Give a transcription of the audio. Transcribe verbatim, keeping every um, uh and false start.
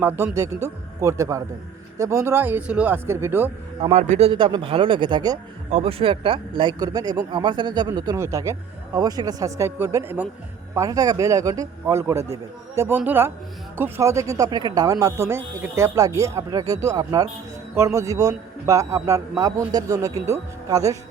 মাধ্যম দিয়ে কিন্তু করতে পারবেন। তো বন্ধুরা, এই ছিল আজকের ভিডিও। আমার ভিডিও যদি আপনার ভালো লেগে থাকে, অবশ্যই একটা লাইক করবেন এবং আমার চ্যানেল যদি আপনি নতুন হয়ে থাকেন, অবশ্যই একটা সাবস্ক্রাইব করবেন এবং পাশে থাকা বেল আইকনটি অল করে দেবেন। তো বন্ধুরা, খুব সহজে কিন্তু আপনি একটা ড্রামের মাধ্যমে একটা ট্যাপ লাগিয়ে আপনারা কিন্তু আপনার কর্মজীবন বা আপনার মা বোনদের জন্য কিন্তু কাজের।